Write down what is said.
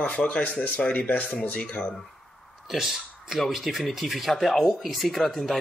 Erfolgreichsten ist, weil wir die beste Musik haben. Das glaube ich definitiv. Ich hatte auch, ich sehe gerade in deinem